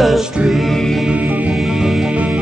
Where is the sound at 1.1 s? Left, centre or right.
Right.